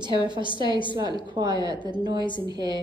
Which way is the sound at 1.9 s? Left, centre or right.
Centre.